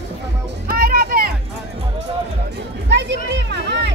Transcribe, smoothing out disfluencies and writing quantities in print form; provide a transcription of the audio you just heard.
Hai, Robert! Dai din prima, hai!